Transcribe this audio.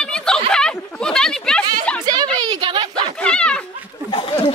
你走开！牡丹，你不要笑，这位你赶快走开啊！